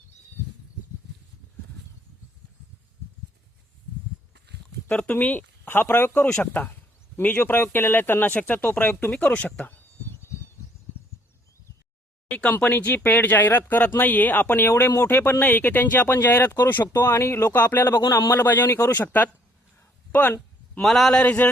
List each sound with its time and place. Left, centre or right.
4.9 s speech: centre
6.2 s speech: centre
12.3 s speech: centre
20.8 s a man's voice: centre
21.2 s speech: centre